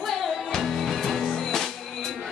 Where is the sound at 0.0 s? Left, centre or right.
Centre.